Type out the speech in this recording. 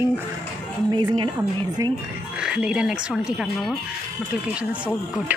Amazing and amazing. دیکھدے ہاں نیکسٹ ہن کی کرنا وا، but location is so good.